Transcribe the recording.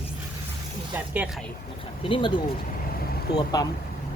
มีการแก้ไขนะครับ ทีนี้มาดู ตัวปั๊ม